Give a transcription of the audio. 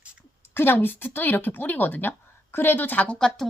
그냥 미스트 또 이렇게 뿌리거든요. 그래도 자국 같은